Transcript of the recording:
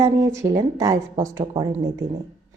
জানিয়েছিলেন তা স্পষ্ট করেননি তিনি।